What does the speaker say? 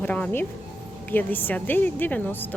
Грамів 59,90.